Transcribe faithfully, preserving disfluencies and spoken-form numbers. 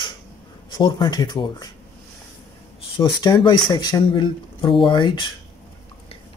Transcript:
four point eight volt. So standby section will provide